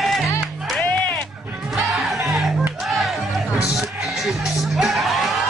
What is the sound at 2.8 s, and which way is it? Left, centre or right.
Music, centre.